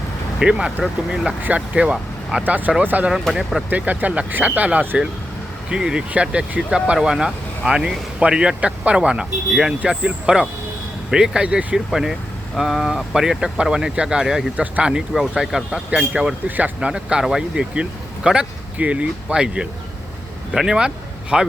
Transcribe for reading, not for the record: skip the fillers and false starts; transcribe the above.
हे मात्र तुम्ही लक्षात ठेवा. आता सर्वसाधारणपणे प्रत्येकाच्या लक्षात आलं असेल की रिक्षा टॅक्सीचा परवाना आणि पर्यटक परवाना यांच्यातील फरक. बेकायदेशीरपणे पर्यटक परवान्याच्या गाड्या इथं स्थानिक व्यवसाय करतात, त्यांच्यावरती शासनानं कारवाई देखील कडक केली पाहिजे. धन्यवाद. हा.